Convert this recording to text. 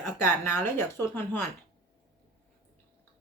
อากาศหนาวแล้วอยากซดฮ้อนๆ